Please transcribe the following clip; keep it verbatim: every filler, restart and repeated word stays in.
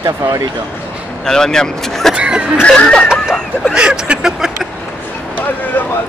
Favorito. Nalbandian.